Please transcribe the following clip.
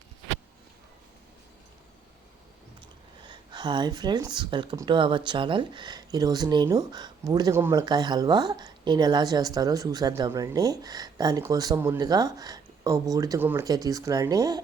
Hi friends, welcome to our channel. ఈరోజు నేను బూడిద గుమ్మడికాయ హల్వా నేను ఎలా చేస్తానో చూసేద్దామండి. దానికోసం ముందుగా ఓ బూడిద గుమ్మడికాయ తీసుకున్నాండి.